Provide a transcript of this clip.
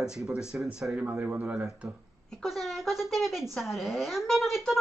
Pensi che potesse pensare mia madre quando l'ha letto? E cosa deve pensare? A meno che tu